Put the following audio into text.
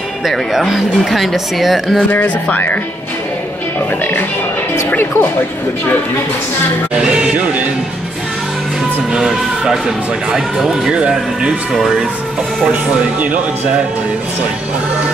There we go. You can kind of see it. And then there is a fire over there. It's pretty cool. Like legit, you can Dude, and it's another perspective. It's like, I don't hear that in the news stories. Of course. It's like, you know, exactly. It's like,